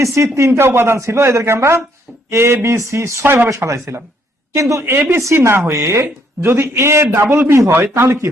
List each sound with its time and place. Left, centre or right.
0.0 s speech: right
4.5 s speech: right
4.8 s speech: right